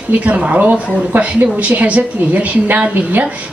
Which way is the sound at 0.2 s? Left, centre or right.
Right.